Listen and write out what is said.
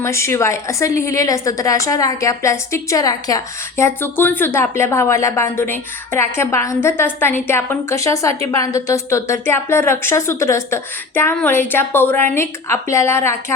शिवाय असं लिहिलेलं असतं. तर अशा राख्या, प्लॅस्टिकच्या राख्या ह्या चुकूनसुद्धा आपल्या भावाला बांधू नये. राख्या बांधत असताना त्या आपण कशासाठी बांधत असतो, तर ते आपलं रक्षासूत्र असतं. त्यामुळे ज्या पौराणिक आपल्याला राख्या.